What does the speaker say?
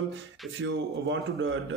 If you want to